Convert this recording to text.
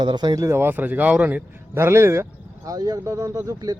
हजार सांगितले त्या वासराचे. गावरान आहेत, धरलेले आहेत का? हा, एकदा दोनदा झोपले.